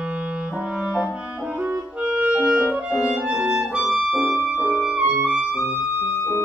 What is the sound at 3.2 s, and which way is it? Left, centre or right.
Clarinet, centre.